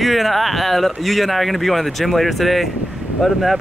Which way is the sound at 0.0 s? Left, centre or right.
Centre.